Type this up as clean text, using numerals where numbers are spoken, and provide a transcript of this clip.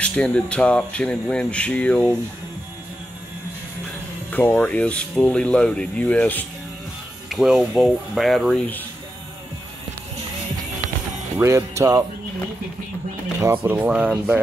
Extended top, tinted windshield. Car is fully loaded. US 12 volt batteries. Red top, top of the line.